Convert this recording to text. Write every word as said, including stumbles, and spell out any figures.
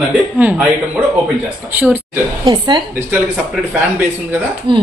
అండి. ఆ ఐటమ్ కూడా ఓపెన్ చేస్తాం. Sure, yes sir. Digital కి separate fan base ఉంది కదా.